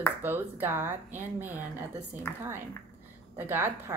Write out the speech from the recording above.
Was both God and man at the same time. The God part.